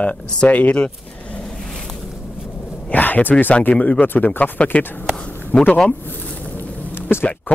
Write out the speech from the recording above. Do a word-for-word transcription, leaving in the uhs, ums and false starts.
Sehr edel. Ja, jetzt würde ich sagen, gehen wir über zu dem Kraftpaket Motorraum. Bis gleich.